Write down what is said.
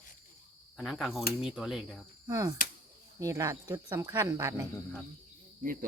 ผนังกลางห้องนี้มีตัวเลขด้วยครับ นี่ล่ะจุดสำคัญบาดนี่ ครับ นี่ตัว